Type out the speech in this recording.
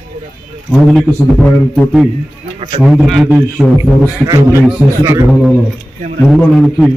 ఆధునిక సదుపాయాలతోటి Andhra Pradesh forest academy శాశ్వత భవనాల నిర్మాణానికి.